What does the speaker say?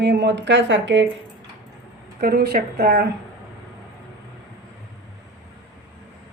मोदकासारखे करू शकता.